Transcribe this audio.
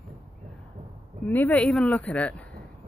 Never even look at it.